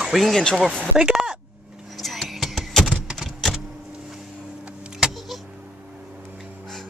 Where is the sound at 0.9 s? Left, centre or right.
Centre.